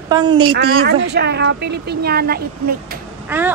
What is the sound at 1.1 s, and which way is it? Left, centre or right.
A woman's voice, right.